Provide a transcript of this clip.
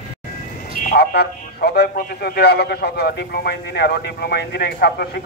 আপনার সদয় প্রতিশ্রুতির আলোকে ডিপ্লোমা ইঞ্জিনিয়ার ও ডিপ্লোমা ইঞ্জিনিয়ারিং ছাত্র শিক্ষক।